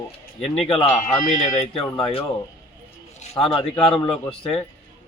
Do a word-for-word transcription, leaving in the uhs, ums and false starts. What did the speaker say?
ఎన్నికల హామీలు ఏదైతే ఉన్నాయో, తాను అధికారంలోకి వస్తే.